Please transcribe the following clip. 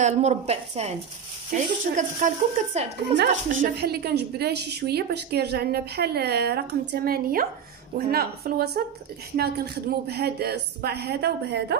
المربع الثاني. يعني باش كتبقى لكم كتساعدكم ما تبقاش هنا بحال اللي كنجبدوها شي شوية باش كيرجع لنا بحال رقم 8. وهنا في الوسط حنا كنخدموا بهذا الصباع هذا وبهذا.